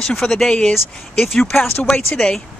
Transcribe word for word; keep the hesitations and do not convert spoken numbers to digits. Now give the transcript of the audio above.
For the day is, if you passed away today,